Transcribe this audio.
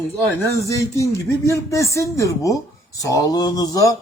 Aynen zeytin gibi bir besindir bu. Sağlığınıza.